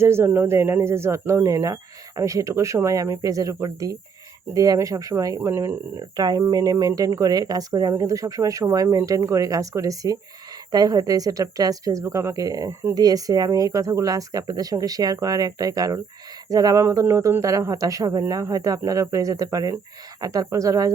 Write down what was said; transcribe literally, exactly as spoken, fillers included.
জন্যও দেয় না, নিজের যত্নও নেয় না। আমি সেটুকু সময় আমি পেজের উপর দিই, দিয়ে আমি সবসময় মানে টাইম মেনে মেনটেন করে কাজ করি। আমি কিন্তু সবসময় সময় মেনটেন করে কাজ করেছি, তাই হয়তো এই সেট আপটা আজ ফেসবুক আমাকে দিয়েছে। আমি এই কথাগুলো আজকে আপনাদের সঙ্গে শেয়ার করার একটাই কারণ, যারা আমার মতো নতুন তারা হতাশ হবেন না, হয়তো আপনারাও পেয়ে যেতে পারেন। আর তারপর যারা